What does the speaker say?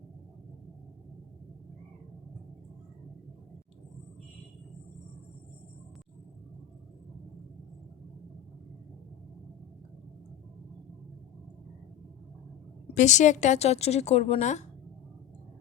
বেশি একটা চচ্চড়ি করব না।